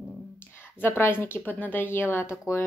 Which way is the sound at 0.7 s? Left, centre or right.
Left.